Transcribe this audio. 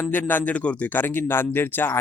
नांदेड नांदेड करतोय, कारण की नांदेडच्या.